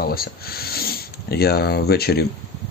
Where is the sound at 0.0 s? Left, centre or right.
Left.